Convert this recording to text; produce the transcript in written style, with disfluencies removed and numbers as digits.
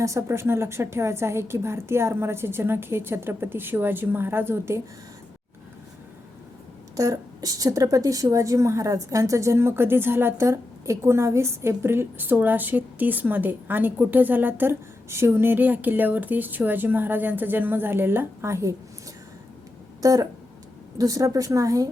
असा प्रश्न लक्षात ठेवायचा आहे की भारतीय आरमाराचे जनक हे छत्रपती शिवाजी महाराज होते. तर छत्रपती शिवाजी महाराज यांचा जन्म कधी झाला? तर 19 एप्रिल 1630मध्ये. आणि कुठे झाला? तर शिवनेरी या किल्ल्यावरती शिवाजी महाराज यांचा जन्म झालेला आहे. तर दुसरा प्रश्न आहे.